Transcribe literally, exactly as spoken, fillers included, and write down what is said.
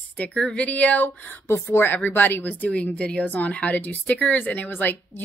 Sticker video before everybody was doing videos on how to do stickers, and it was like